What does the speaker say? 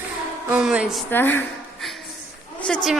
Onunla işte. Şu.